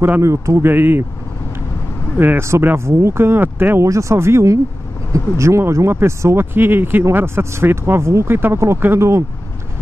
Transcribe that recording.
Procurar no YouTube aí sobre a Vulcan, até hoje eu só vi um de uma pessoa que não era satisfeito com a Vulcan e estava colocando.